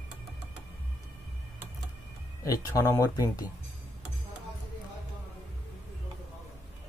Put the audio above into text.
এই 6 নম্বর পিনটি।